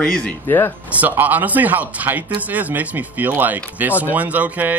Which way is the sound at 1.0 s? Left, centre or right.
Right.